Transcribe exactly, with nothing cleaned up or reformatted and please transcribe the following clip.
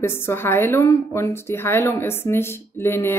Bis zur Heilung, und die Heilung ist nicht linear.